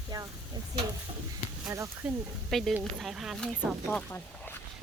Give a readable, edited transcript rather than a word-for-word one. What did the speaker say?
เดี๋ยว FC เดี๋ยวเราขึ้นไปดึงสายพานให้สอบปอก่อน